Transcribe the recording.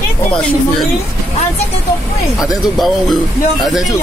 Wọ́n máa ṣòfin ẹ̀ lò. And take it to pray. Àtẹni tó gba one way o, àtẹni tí ò.